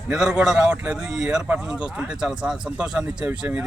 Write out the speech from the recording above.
నిద్ర కూడా రావట్లేదు. ఈ ఏర్పాట్లను చూస్తుంటే చాలా సంతోషాన్ని ఇచ్చే విషయం ఇది.